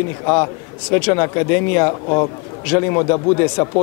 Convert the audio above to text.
A Svečana akademija želimo da bude sa.